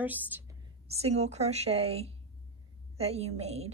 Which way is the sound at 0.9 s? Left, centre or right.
Right.